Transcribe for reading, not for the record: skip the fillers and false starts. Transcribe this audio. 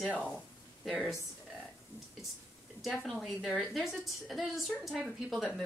Still, it's definitely there's a certain type of people that move.